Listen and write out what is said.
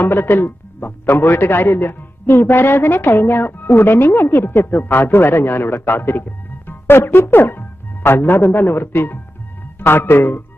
അമ്പലത്തിൽ ഭക്തം പോയിട്ട് കാര്യമില്ല. ദീപാരാധന കഴിഞ്ഞ ഉടനെ ഞാൻ തിരിച്ചെത്തും. അതുവരെ ഞാനിവിടെ കാത്തിരിക്കും. ഒറ്റയ്ക്കോ? അല്ലാതെന്താ നിവൃത്തി? ആട്ടെ.